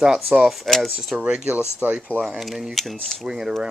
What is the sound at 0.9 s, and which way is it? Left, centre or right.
Speech, centre.